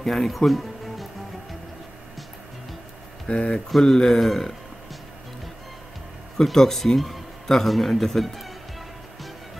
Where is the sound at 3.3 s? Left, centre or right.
Left.